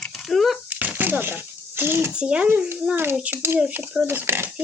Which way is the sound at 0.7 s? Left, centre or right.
Right.